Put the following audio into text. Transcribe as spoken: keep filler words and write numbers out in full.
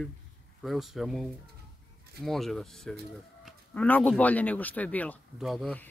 Sve u svemu može da se sedi. Da. Mnogo bolje nego što je bilo. Da, da.